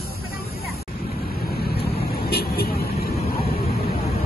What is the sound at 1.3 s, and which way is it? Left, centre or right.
Vehicle, left.